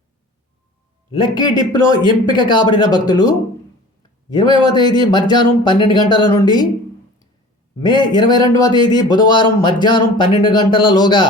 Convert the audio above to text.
Lucky డిప్లో ఎంపిక కాబడిన భక్తులు 20వ తేదీ మధ్యాహ్నం 12 గంటల నుండి మే 22వ తేదీ బుధవారం మధ్యాహ్నం 12 గంటలలోగా.